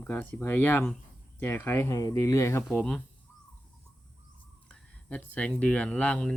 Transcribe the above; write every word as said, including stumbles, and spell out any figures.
ก็สิพยายามแก้ไขให้เรื่อยๆครับผม แอดแสงเดือนล่าง.